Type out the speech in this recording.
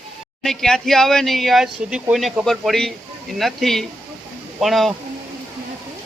અને ક્યાંથી આવે ને એ આજ સુધી કોઈને ખબર પડી નથી, પણ.